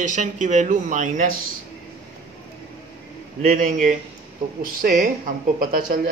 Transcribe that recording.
की value minus ले लेंगे तो उससे हमको पता चल जाए।